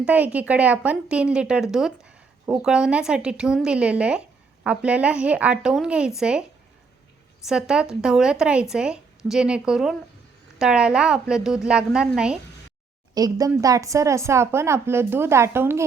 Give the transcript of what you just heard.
एकीकडे आपण 3 लिटर दूध उकळवण्यासाठी ठेवून दिलेलं आहे. आपल्याला हे आटवून घ्यायचं आहे, सतत ढवळत राहायचं आहे, जेणेकरून तळाला आपलं दूध लागणार नाही. एकदम दाटसर असं आपण आपलं दूध आटवून घ्यायचं.